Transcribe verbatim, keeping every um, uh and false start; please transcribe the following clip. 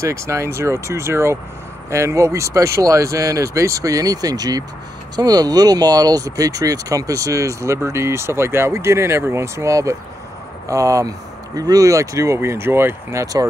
Six nine zero two zero. And what we specialize in is basically anything Jeep. Some of the little models, the Patriots, Compasses, Liberty, stuff like that, we get in every once in a while, but um, we really like to do what we enjoy, and that's our